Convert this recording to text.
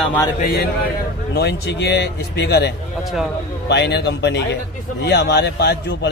हमारे पे ये 9 इंची के स्पीकर है। अच्छा। पायनियर कंपनी के। ये हमारे पास जो।